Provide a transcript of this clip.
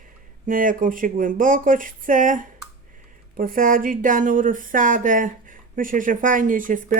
Na jaką się głębokość chce posadzić daną rozsadę. Myślę, że fajnie się sprawdzi.